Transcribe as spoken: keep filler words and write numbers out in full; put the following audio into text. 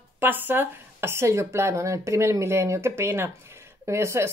pasa a sello plano en el primer milenio. Qué pena. Eso es.